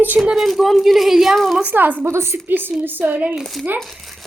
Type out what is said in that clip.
İçinde benim doğum günü hediyem olması lazım. Bu da sürpriz, şimdi söylemeyeyim size.